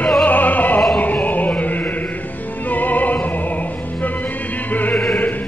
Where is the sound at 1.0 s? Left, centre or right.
Left.